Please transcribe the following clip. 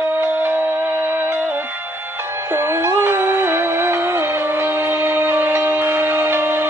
Ooh.